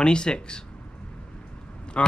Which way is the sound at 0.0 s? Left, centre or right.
Left.